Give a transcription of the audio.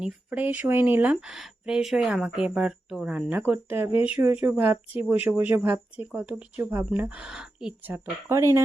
Fresh হয়ে নিলাম। Fresh হয়ে আমাকে এবার তো রান্না করতে হবে। শুয়ে শুয়ে ভাবছি, বসে বসে ভাবছি, কত কিছু ভাবনা, ইচ্ছা তো করে না।